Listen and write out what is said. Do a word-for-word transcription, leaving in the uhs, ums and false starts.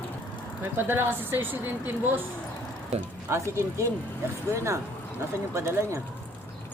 May padala kasi sa'yo si Tintin, boss. Ah, si Tintin. Ex ko yun ah. Nasaan yung padala niya?